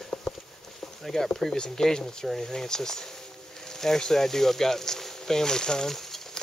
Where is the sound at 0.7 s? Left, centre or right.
Centre.